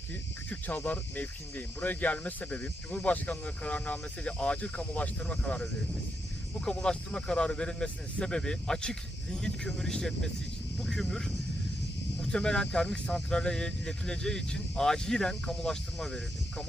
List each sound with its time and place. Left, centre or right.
0.9 s speech: left
6.7 s speech: centre
12.2 s speech: centre